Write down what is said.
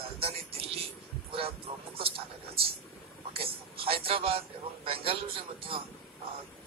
ରାଜଧାନୀ ଦିଲ୍ଲୀ ପୁରା ପ୍ରମୁଖ ସ୍ଥାନରେ ଅଛି। ଓକେ, ହାଇଦ୍ରାବାଦ ଏବଂ ବେଙ୍ଗାଲୁରୁରେ ମଧ୍ୟ।